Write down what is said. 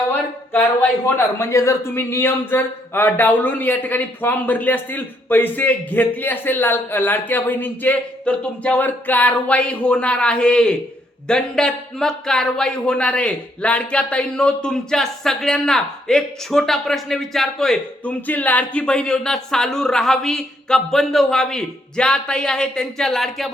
कारवाई होणार. म्हणजे जर तुम्ही नियम जर डावलून या ठिकाणी फॉर्म भरले असतील, पैसे घेतले असेल लाडक्या बहिणींचे, तर तुमच्यावर कारवाई होणार आहे, दंडात्मक कारवाई होणार आहे. लाडक्या ताईंनो, तुमच्या सगळ्यांना एक छोटा प्रश्न विचारतोय, तुमची लाडकी बहीण योजना चालू राहावी का बंद व्हावी? ज्या ताई आहे त्यांच्या लाडक्या